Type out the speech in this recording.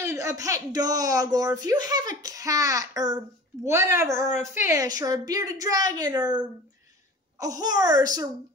A pet dog, or if you have a cat, or whatever, or a fish, or a bearded dragon, or a horse, or